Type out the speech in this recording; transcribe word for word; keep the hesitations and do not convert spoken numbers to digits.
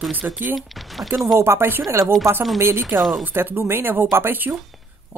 Tudo isso daqui. Aqui eu não vou upar pra steel, né, galera? Vou upar só no meio ali, que é os tetos do meio, né? Vou upar pra steel.